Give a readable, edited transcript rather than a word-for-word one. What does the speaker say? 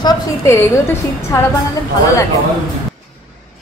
সব শীতের, এগুলো তো শীত ছাড়া বানালে ভালো লাগে না।